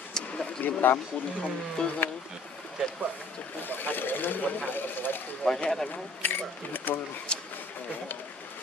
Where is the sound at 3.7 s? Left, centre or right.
Left.